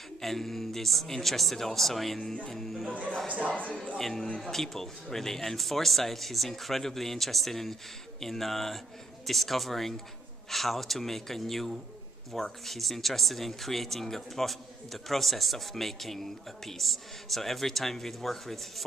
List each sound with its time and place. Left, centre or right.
0.2 s speech: centre
2.9 s speech: right
4.0 s speech: centre